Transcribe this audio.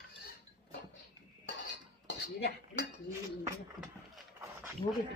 一点。